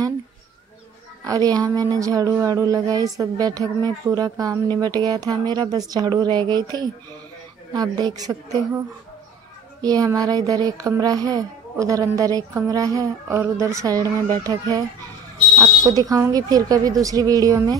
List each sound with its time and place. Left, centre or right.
1.2 s speech: centre
9.8 s speech: centre